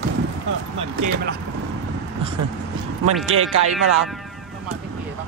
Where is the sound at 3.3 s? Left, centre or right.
Right.